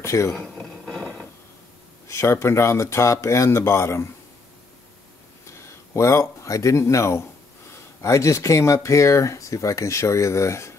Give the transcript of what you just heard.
Too. Sharpened on the top and the bottom. Well, I didn't know. I just came up here, see if I can show you the